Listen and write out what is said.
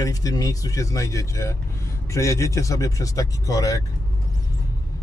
Jeżeli w tym miejscu się znajdziecie, przejedziecie sobie przez taki korek.